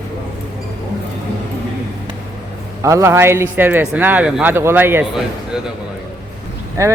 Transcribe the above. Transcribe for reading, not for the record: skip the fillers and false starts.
Allah hayırlı işler versin abim. Hadi kolay gelsin. Kolay, size de kolay gelsin. Evet.